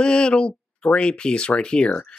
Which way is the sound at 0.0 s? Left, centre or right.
Left.